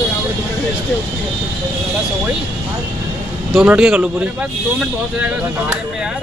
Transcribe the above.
बस हो गई। 2 मिनट के कर लो पूरी। बस 2 मिनट बहुत हो जाएगा उसमें यार।